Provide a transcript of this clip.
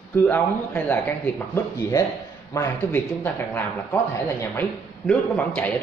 Cưa ống hay là can thiệp mặt bích gì hết, mà cái việc chúng ta cần làm là có thể là nhà máy nước nó vẫn chạy ở.